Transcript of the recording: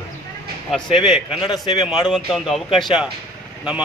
ಸೇವೆ, ಕನ್ನಡ ಸೇವೆ ಮಾಡುವಂಥ ಒಂದು ಅವಕಾಶ ನಮ್ಮ.